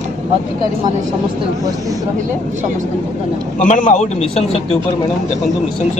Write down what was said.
ଅଧିକାରୀମାନେ ସମସ୍ତେ ଉପସ୍ଥିତ ରହିଲେ। ସମସ୍ତଙ୍କୁ ଧନ୍ୟବାଦ। ମ୍ୟାଡ଼ାମ୍, ଆଉ ଗୋଟେ ମିଶନ ଶକ୍ତି ଉପରେ ମ୍ୟାଡ଼ାମ୍, ଦେଖନ୍ତୁ ମିଶନ।